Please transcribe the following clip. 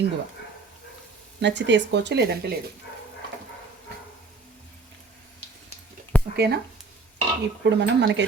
ఇంగువ నచ్చితే వేసుకోవచ్చు, లేదంటే లేదు. ఓకేనా? ఇప్పుడు మనకైతే.